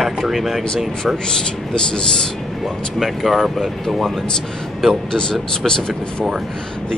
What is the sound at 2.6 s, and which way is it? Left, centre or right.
Speech, centre.